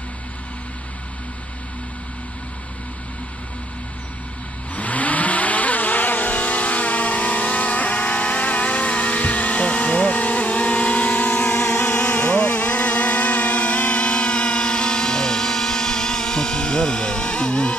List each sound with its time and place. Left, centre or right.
4.7 s vehicle: left